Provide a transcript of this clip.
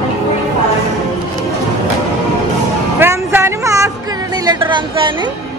റംസാന് mask ഇടണില്ല കേട്ടോ. റംസാന്.